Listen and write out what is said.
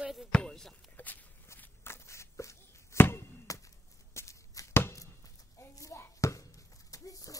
Where the doors are. And yes, this